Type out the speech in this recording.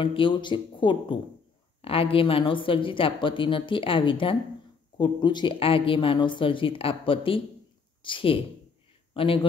કેવું છે? ખોટું. આગ એ માનવ સર્જિત આપત્તિ નથી, આ વિધાન ખોટું છે. આગ એ માનવ સર્જિત આપત્તિ છે. અને